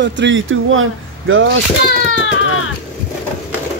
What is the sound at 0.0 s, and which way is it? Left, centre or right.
Speech, right.